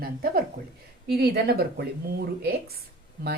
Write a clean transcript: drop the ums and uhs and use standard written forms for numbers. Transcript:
ಅಂತ ಬರ್ಕೊಳ್ಳಿ. ಈಗ ಇದನ್ನು ಬರ್ಕೊಳ್ಳಿ, 3x.